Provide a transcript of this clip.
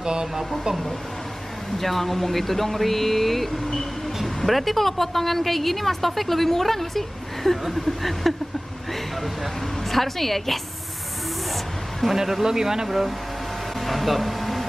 Kena potong, Mbak. Jangan ngomong gitu dong, Ri. Berarti kalau potongan kayak gini Mas Taufik lebih murah nggak sih? Harusnya. Seharusnya ya, yes. Menurut lo gimana, bro? Mantap.